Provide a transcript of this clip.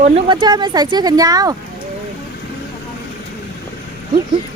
นึกว่าจ้อยไม่ใส่เสื้อแขนยาว